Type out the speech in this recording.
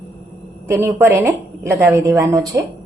તેની ઉપર એને લગાવી દેવાનો છે.